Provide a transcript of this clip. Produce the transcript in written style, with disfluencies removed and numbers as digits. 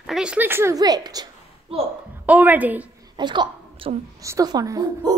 And it's literally ripped. Look. Already. It's got some stuff on it.